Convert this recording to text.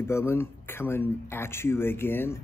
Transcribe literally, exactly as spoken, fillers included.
Bowman coming at you again.